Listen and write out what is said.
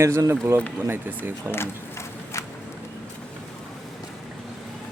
এর জন্য ব্লগ বানাইতেছে কলাম।